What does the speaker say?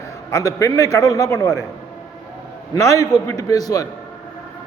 அந்த பெண்ணை கடவுள் என்ன பண்ணுவார்? நாய்க்கு ஒப்பிட்டு பேசுவார்.